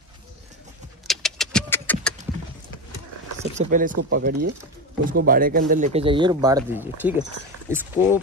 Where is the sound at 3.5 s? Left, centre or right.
Right.